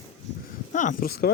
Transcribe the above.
А, Трускавець.